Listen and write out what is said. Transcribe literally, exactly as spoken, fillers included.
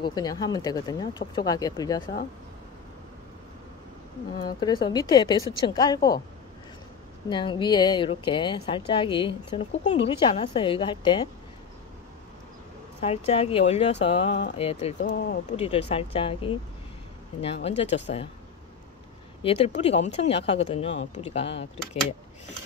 그냥 하면 되거든요. 촉촉하게 불려서. 어, 그래서 밑에 배수층 깔고 그냥 위에 이렇게 살짝이, 저는 꾹꾹 누르지 않았어요. 이거 할 때 살짝이 올려서 얘들도 뿌리를 살짝이 그냥 얹어줬어요. 얘들 뿌리가 엄청 약하거든요. 뿌리가 그렇게.